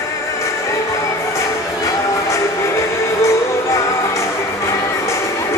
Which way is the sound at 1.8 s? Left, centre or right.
Left.